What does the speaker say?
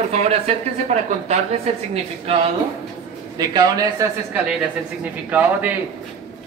Por favor, acérquense para contarles el significado de cada una de estas escaleras, el significado de